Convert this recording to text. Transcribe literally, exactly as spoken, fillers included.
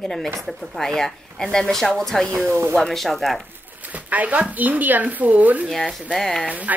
I'm gonna mix the papaya, and then Michelle will tell you what Michelle got. I got Indian food. Yeah, she did.